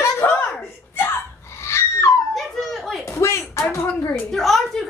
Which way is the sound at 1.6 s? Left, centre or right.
Left.